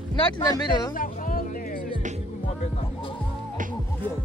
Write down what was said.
Not in the middle. Even more better because I think here.